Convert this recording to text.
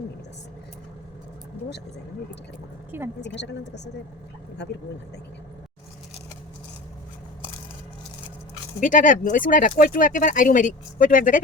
নিয়ে যাচ্ছে। বউর সাথে যায় না, ওই বিটি খালি। কি জানি। জিজ্ঞাসা করলাম তো কাছে যে ভাবির বোন হয় তাই কিনা। বিটাটা ওই চূড়াটা কয়টু একেবারে আইরু মাইরি কয়টু এক জায়গায়।